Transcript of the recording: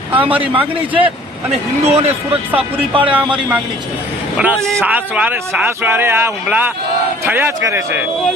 આ અમારી માંગણી છે અને હિન્દુઓને સુરક્ષા પૂરી પાડે, આ અમારી માંગણી છે. પણ આ સાસ વારે સાસ વારે આ હુમલા થયા જ કરે છે.